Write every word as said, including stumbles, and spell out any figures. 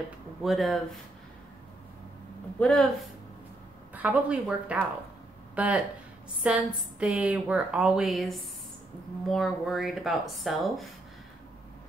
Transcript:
Would have would have probably worked out. But since they were always more worried about self,